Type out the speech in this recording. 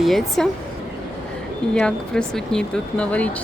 Як присутній тут новорічний.